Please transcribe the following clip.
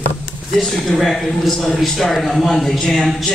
District Director, who is going to be starting on Monday, Jan.